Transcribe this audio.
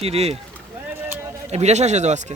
কি রে, এই ভিড়া শেষ হয়ে যাবো আজকে।